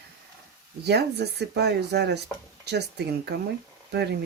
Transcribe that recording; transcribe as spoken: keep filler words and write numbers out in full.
Я засипаю зараз частинками, перемішаю.